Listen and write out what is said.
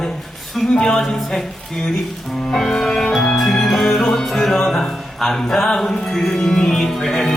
숨겨진 색들이 틈으로 드러나 아름다운 그림이.